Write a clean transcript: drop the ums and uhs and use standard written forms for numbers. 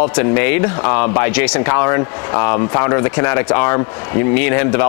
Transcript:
And made by Jason Colleran, founder of the Kinetics Arm. Me and him developed.